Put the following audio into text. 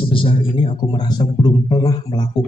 Sebesar ini aku merasa belum pernah melakukan.